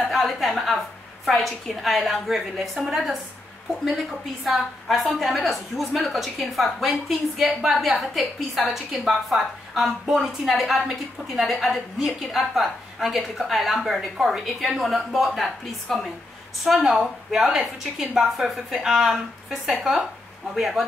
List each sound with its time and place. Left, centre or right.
0.1 s a woman's voice: centre
4.5 s a woman's voice: centre